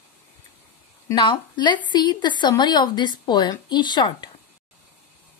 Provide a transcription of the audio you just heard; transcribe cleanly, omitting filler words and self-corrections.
Now let's see the summary of this poem in short.